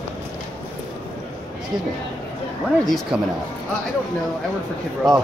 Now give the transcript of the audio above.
Excuse me. When are these coming out? I don't know. I work for Kidrobot.